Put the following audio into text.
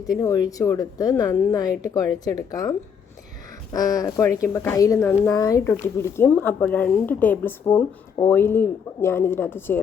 ഒഴിച്ചു കൊടുത്ത് നന്നായിട്ട് കുഴച്ചെടുക്കാം. കുഴയ്ക്കുമ്പോൾ കയ്യിൽ നന്നായിട്ട് ഒട്ടിപ്പിടിക്കും. അപ്പോൾ 2 table spoon oil ഞാനിതിനകത്ത്.